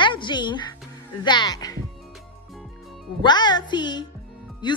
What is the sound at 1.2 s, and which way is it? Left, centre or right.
Speech, centre.